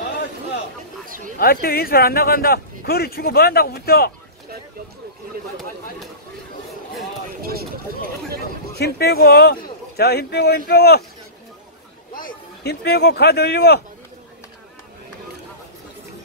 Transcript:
아, 또 왼손 안 나간다. 거리 주고 뭐 한다고 붙어. 힘 빼고. 자, 힘 빼고, 힘 빼고. 힘 빼고, 가드 올리고.